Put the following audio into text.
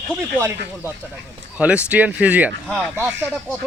খুবই কোয়ালিটিফুল বাচ্চাটা। Holstein Friesian. হ্যাঁ, বাচ্চাটা কত।